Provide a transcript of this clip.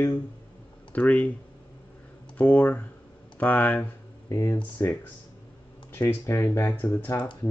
2, 3, 4, 5, and 6. Chase pairing back to the top.